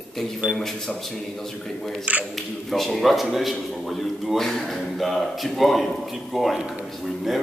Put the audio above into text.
Thank you very much for this opportunity. Those are great words. I really do No, appreciate it. congratulations for what you're doing, and keep going, keep going. We never.